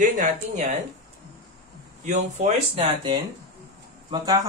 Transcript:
Natin yan, yung force natin, magkakaroon.